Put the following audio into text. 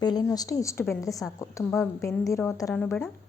ಬೇಳೆನೂ ಅಷ್ಟೇ ಇಷ್ಟು ಬೆಂದರೆ ಸಾಕು, ತುಂಬ ಬೆಂದಿರೋ ಥರನೂ ಬೇಡ.